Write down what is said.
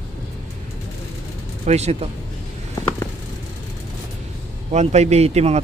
Price nito 1,580 mga.